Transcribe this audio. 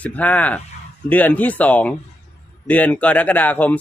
15 เดือนที่ 2 เดือนกรกฎาคม